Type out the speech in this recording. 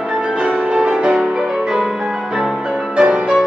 (no speech)